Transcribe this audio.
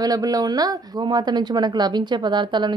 అవైలబుల్లో ఉన్న గోమాత నుంచి మనకు లభించే పదార్థాల.